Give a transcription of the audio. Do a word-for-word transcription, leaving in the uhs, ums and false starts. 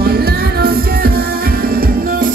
แล้วน้องแก้วน้อง